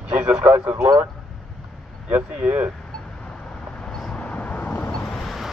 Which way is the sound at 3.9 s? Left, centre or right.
Centre.